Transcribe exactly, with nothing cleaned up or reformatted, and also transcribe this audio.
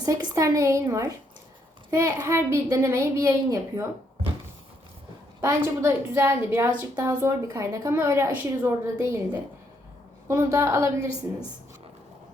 sekiz tane yayın var. Ve her bir denemeyi bir yayın yapıyor. Bence bu da güzeldi. Birazcık daha zor bir kaynak ama öyle aşırı zor da değildi. Bunu da alabilirsiniz.